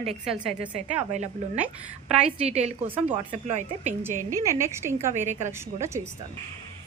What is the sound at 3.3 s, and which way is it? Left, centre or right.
Speech, right.